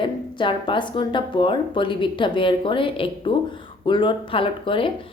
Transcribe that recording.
4-5 ঘন্টা পর পলিব্যাগটা বের করে একটু উলট পালট করে।